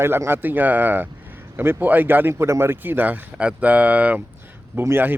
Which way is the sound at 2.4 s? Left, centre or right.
Right.